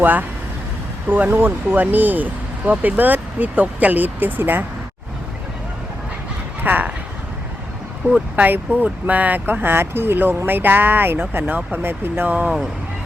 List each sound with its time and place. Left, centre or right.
0.0 s speech: right
1.3 s speech: right
6.6 s speech: right
8.1 s speech: right